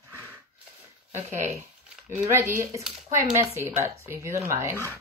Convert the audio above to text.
Okay, are you ready? It's quite messy, but if you don't mind.